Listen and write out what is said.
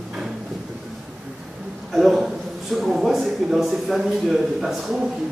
Alors, ce qu'on voit, c'est que dans ces familles de passereaux qui